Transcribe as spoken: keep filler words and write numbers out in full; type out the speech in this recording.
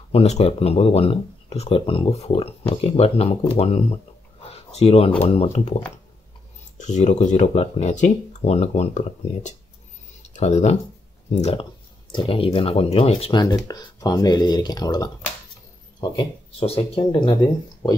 ஒன்று ஸ்கொயர் பண்ணும்போது ஒன்று, டூ ஸ்கொயர் பண்ணும்போது four. Okay, but நமக்கு ஒன் மட்டும், zero and one மட்டும் போதும். ஸோ ஜீரோக்கு ஜீரோ பிளாட் பண்ணியாச்சு, ஒன்றுக்கு ஒன் பிளாட் பண்ணியாச்சு. ஸோ அதுதான் இந்த இடம். சரியா? இதை நான் கொஞ்சம் எக்ஸ்பேண்டட் ஃபார்மில் எழுதியிருக்கேன், அவ்வளோதான். Okay, so second என்னது? ஒய்.